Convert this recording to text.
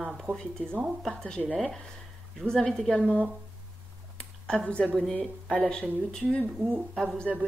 Profitez-en, partagez-les. Je vous invite également à vous abonner à la chaîne YouTube ou à vous abonner.